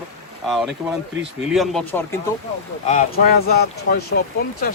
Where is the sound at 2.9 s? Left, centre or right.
Left.